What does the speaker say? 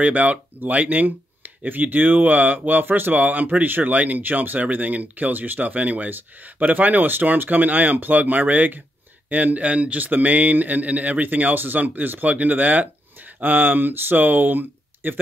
About lightning. If you do, well, first of all, I'm pretty sure lightning jumps everything and kills your stuff anyways. But if I know a storm's coming, I unplug my rig and just the main and everything else is plugged into that. So if